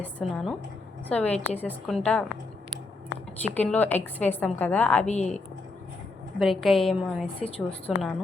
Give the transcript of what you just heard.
చేస్తున్నాను. So wait చేసేసుకుంటా చికెన్లో eggs వేస్తాం కదా, అవి బ్రేక్ అయ్యేమో అనేసి చూస్తున్నాను.